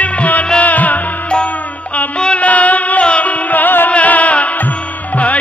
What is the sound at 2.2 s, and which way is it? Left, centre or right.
Music, left.